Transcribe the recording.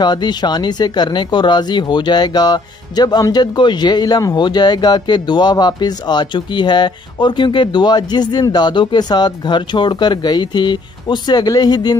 शादी शानी से करने को राज़ी हो जाएगा। जब अमजद को ये इल्म हो जाएगा कि दुआ वापस आ चुकी है और क्योंकि दुआ जिस दिन दादो के साथ घर छोड़कर गई थी उससे अगले ही दिन।